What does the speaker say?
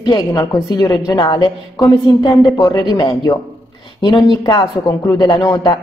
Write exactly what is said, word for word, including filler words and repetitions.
Spieghino al Consiglio regionale come si intende porre rimedio. In ogni caso, conclude la nota,